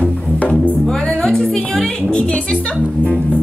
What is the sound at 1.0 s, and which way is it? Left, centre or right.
Music, centre.